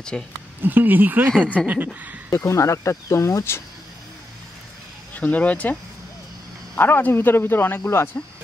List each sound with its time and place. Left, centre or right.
0.1 s speech: centre
0.6 s speech: right
2.3 s speech: left
5.1 s speech: centre; by 8.2 s left